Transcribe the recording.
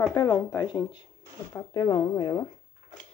Papelão, tá, gente? É papelão ela.